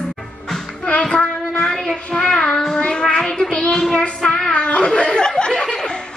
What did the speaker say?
I'm coming out of your shell. I'm ready to be in your cell.